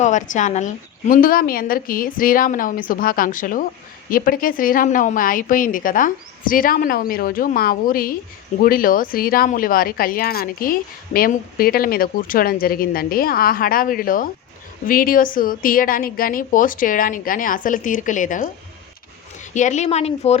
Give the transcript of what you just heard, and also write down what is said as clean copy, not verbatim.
Our channel. ముందుగా మీ అందరికీ శ్రీరామనవమి శుభాకాంక్షలు. ఇప్పటికే శ్రీరామనవమి అయిపోయింది కదా. శ్రీరామనవమి రోజు మా ఊరి గుడిలో శ్రీరాములి వారి కళ్యాణానికి మేము పీటల మీద కూర్చోవడం జరిగిందండి. ఆ హడావిడిలో వీడియోస్ తీయడానికి కానీ పోస్ట్ చేయడానికి కానీ అసలు తీరిక లేదు. Early morning 4.